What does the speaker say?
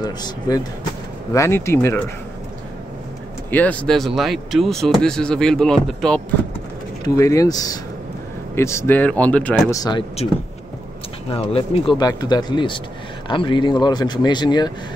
With vanity mirror. Yes, there's a light too, so this is available on the top two variants. It's there on the driver's side too. Now let me go back to that list. I'm reading a lot of information here.